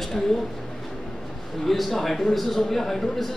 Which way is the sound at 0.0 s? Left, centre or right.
Centre.